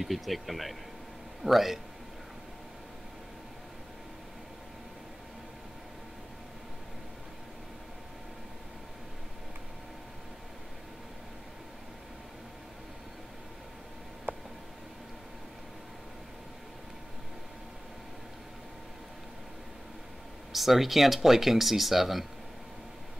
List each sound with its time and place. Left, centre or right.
0.0 s speech: centre
14.3 s a sound: right
20.5 s speech: centre